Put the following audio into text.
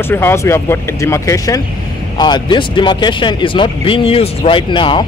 House, we have got a demarcation. This demarcation is not being used right now.